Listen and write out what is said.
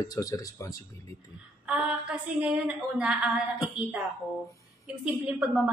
Social responsibility? Kasi ngayon, una, nakikita ko, yung simpleng pagmamahal.